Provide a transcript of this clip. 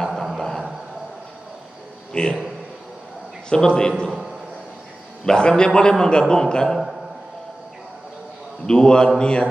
Tambahan. Iya. Seperti itu. Bahkan dia boleh menggabungkan dua niat.